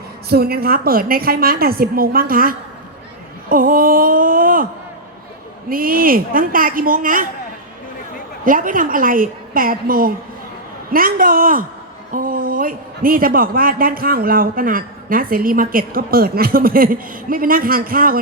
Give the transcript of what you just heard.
ศูนย์การค้าเปิดในใครมาตั้งแต่ 10 โมงบ้างคะ โอ้โห นี่ตั้งแต่กี่โมงนะ แล้วไปทำอะไร 8 โมง นั่งรอ โอ้ยนี่จะบอกว่าด้านข้างของเราตลาดนะเสรีมาร์เก็ตก็เปิดนะ ไม่ไปนั่งทานข้าวกัน